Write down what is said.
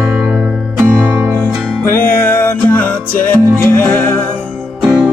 We're not dead yet.